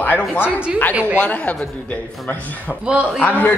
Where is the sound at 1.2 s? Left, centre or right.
Left.